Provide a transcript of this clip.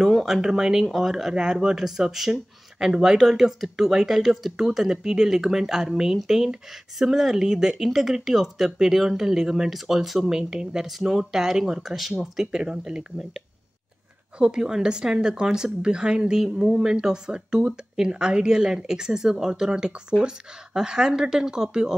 No undermining or rearward resorption, and vitality of the tooth and the PDL ligament are maintained. Similarly, the integrity of the periodontal ligament is also maintained. There is no tearing or crushing of the periodontal ligament. Hope you understand the concept behind the movement of a tooth in ideal and excessive orthodontic force. A handwritten copy of